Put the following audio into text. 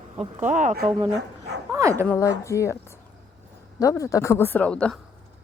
Обкакав мене. Ай, да молодець. Добре так обосрав, да?